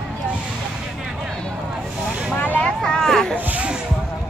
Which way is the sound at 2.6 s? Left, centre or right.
Centre.